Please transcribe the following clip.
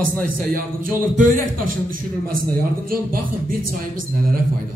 isə yardımcı olur. Böyrək daşının düşürülməsinə yardımcı olur. Baxın, bir çayımız nələrə faydalıdır.